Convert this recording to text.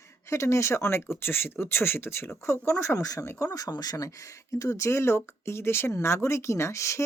সেটা নিয়ে সে অনেক উচ্ছ্বসিত ছিল। খুব কোনো সমস্যা নেই, কোনো সমস্যা নেই। কিন্তু যে লোক এই দেশের নাগরিকই না, সে